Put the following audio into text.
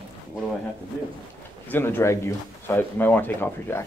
What do I have to do? He's gonna drag you, so you might want to take off your jacket.